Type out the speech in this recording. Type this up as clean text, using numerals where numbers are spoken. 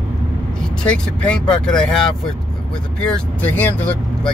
He takes a paint bucket I have with appears to him to look like